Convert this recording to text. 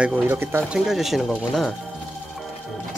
아이고, 이렇게 딱 챙겨주시는 거구나.